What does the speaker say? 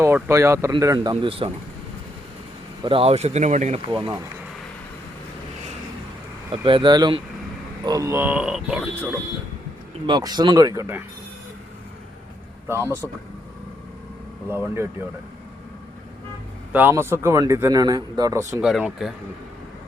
Auto യാത്രന്റെ രണ്ടാം ദിവസമാണ്. ഒരാവശ്യത്തിന് വേണ്ടി ഇങ്ങനെ പോകുന്നതാണ്. അപ്പോൾ ഏതായാലും ഭക്ഷണം കഴിക്കട്ടെ. താമസമൊക്കെ അല്ല, വണ്ടി കിട്ടിയോടെ താമസമൊക്കെ വണ്ടി തന്നെയാണ്. ഇതാ ഡ്രസ്സും കാര്യങ്ങളൊക്കെ.